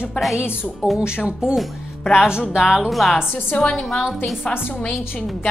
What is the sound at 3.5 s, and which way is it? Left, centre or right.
A woman's voice, left.